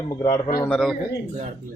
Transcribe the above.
ముగ్గురు ఆడపిల్లలు ఉన్నారు వాళ్ళకి.